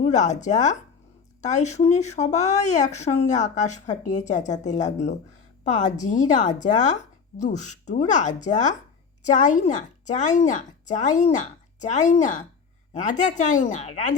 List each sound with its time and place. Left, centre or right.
0.0 s a woman's voice: left